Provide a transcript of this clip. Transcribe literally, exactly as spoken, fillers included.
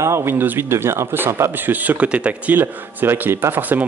Windows huit devient un peu sympa puisque ce côté tactile, c'est vrai qu'il n'est pas forcément